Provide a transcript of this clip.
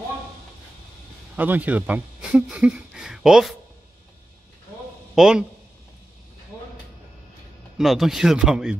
I don't hear the pump. Off. On. No, don't hear the pump. It